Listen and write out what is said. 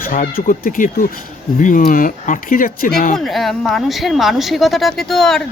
সাহায্য করতে কি একটু আটকে যাচ্ছে না? দেখুন, মানুষের মানসিকতাটাকে তো আর